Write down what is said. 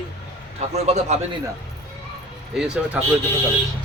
ঠাকুরের কথা ভাবেনি না, এই হিসাবে ঠাকুরের জন্য কালেকশন।